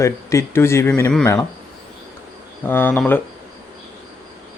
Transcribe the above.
32 GB minimum വേണം. നമ്മൾ.